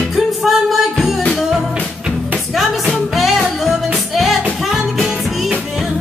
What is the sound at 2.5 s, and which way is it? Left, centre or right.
Music, centre.